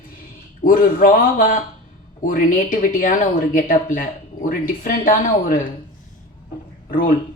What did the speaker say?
ஒரு ராவாக, ஒரு நேட்டிவிட்டியான ஒரு கெட்டப்பில் ஒரு டிஃப்ரெண்ட்டான ஒரு ரோல்.